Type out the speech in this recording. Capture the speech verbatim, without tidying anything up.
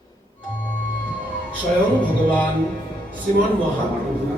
স্বয়ং ভগবান শ্রীমন মহাপ্রভু।